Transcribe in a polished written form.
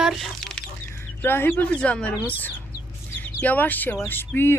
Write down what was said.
Rahibe fidanlarımız yavaş yavaş büyüyor.